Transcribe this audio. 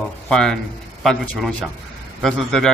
换半株囚笼箱，但是这边。